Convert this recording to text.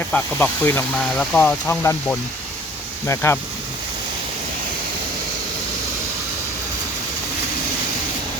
ปากกระบอกปืนออกมา แล้วก็ช่องด้านบน นะครับ